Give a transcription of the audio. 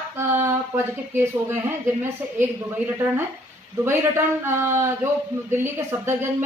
Positive case हो गए हैं, जिनमें से एक दुबई रिटर्न है। दुबई रिटर्न जो दिल्ली के सफदरजंग में।